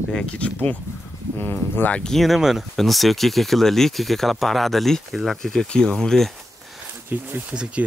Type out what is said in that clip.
Tem aqui tipo um laguinho, né, mano? Eu não sei o que que é aquilo ali, o que que é aquela parada ali. Aquele lá, o que que é aquilo? Vamos ver. O que que é isso aqui?